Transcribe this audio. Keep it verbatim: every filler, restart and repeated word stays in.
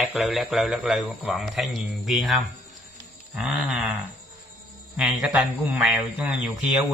Lét lư lét lư lét lư, các bạn thấy nhìn viên không? À, ngay cái tên của mèo chứ nhiều khi ở.